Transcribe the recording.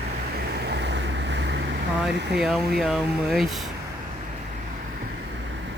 Harika yağmur yağmış.